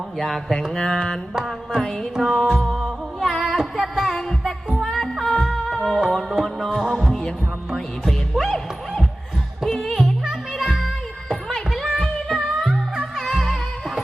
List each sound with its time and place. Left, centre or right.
0.2 s music: centre
0.8 s a sound: centre
2.1 s music: centre
6.3 s music: centre
6.9 s heart sounds: centre
8.0 s music: centre
9.6 s music: centre